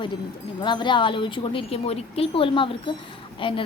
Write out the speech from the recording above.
വരുന്നത്. നിങ്ങൾ അവരെ ആലോചിച്ചു കൊണ്ടിരിക്കുമ്പോൾ ഒരിക്കൽ പോലും അവർക്ക്.